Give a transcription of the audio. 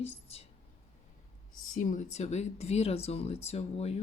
6, 7 лицьових, 2 разом лицьовою.